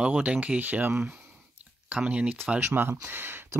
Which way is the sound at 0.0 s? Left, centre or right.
Right.